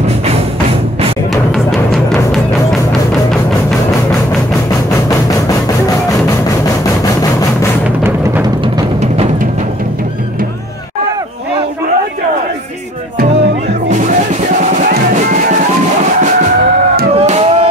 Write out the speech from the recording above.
Oh, red guy! Oh, little red guy!